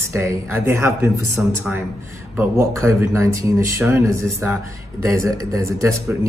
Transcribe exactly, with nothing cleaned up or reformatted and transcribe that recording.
Stay. Uh, they have been for some time, but what COVID nineteen has shown us is that there's a, there's a desperate need.